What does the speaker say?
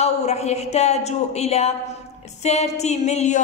أو راح يحتاجوا إلى 30 مليون.